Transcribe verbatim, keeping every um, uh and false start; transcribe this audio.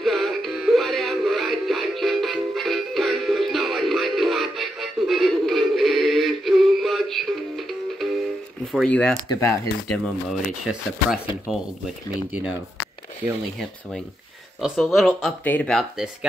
Uh, whatever I touch turns to snow in my clutch. He's too much. Before you ask about his demo mode, it's just a press and hold, which means, you know, you only hip swing. Also, a little update about this guy.